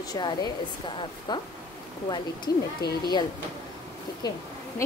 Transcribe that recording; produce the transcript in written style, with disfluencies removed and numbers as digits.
चार है इसका आपका क्वालिटी मटेरियल, ठीक है।